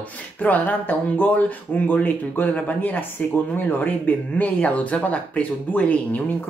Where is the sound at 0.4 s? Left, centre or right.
Left.